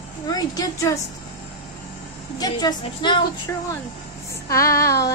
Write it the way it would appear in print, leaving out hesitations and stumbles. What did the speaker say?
Alright, get dressed. Get dressed now. I just put shirt on. Ow.